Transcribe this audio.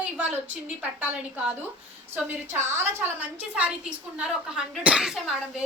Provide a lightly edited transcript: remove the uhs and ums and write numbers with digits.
ఇవాళ వచ్చింది పెట్టాలని కాదు. సో మీరు చాలా చాలా మంచి శారీ తీసుకుంటున్నారు. ఒక 100 రూపీసే మేడం.